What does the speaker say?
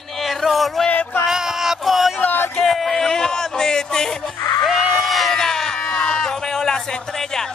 Rolo es papo y lo hay que admitir. Yo veo las estrellas.